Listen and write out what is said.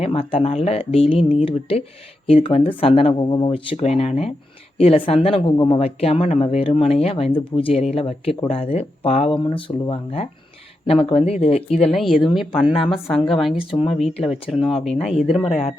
மற்ற நாளில் டெய்லியும் நீர் விட்டு இதுக்கு வந்து சந்தன குங்குமம் வச்சுக்குவேன் நான். இதில் சந்தன குங்குமம் வைக்காமல் நம்ம வெறுமனையாக வந்து பூஜை அறையில் வைக்கக்கூடாது, பாவம்னு சொல்லுவாங்க. நமக்கு வந்து இதெல்லாம் எதுவுமே பண்ணாமல் சங்கம் வாங்கி சும்மா வீட்டில் வச்சுருந்தோம் அப்படின்னா எதிர்மறை ஆற்றல்.